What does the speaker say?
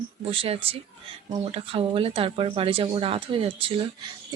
বসে আছি, মোমোটা খাবো বলে তারপর বাড়ি যাবো, রাত হয়ে যাচ্ছিলো।